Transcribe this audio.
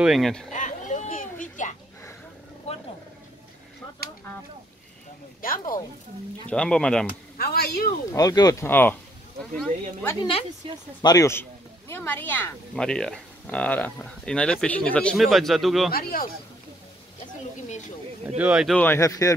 Doing it. Look at picture. Photo. Photo. Jambo. Jambo, madam. How are you? All good. Oh. What your name? Mariusz. Me Maria. Maria. Ara. I najlepiej się nie zatrzymywać za długo. Marius. Just look at me show. I do, I do. I have here.